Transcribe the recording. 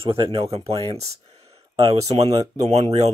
With it, no complaints. It was the one reel.